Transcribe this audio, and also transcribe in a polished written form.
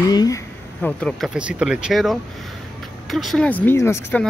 Y otro cafecito lechero. Creo que son las mismas que están.